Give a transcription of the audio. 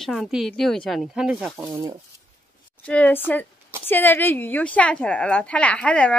上地溜一圈，你看这小黄牛，这现在这雨又下起来了，他俩还在外。